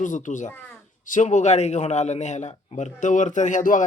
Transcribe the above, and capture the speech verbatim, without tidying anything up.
तुझं तुझा. शंभू गाडी घेऊन आला न्यायला. बरं, तवर तर ह्या दोघा.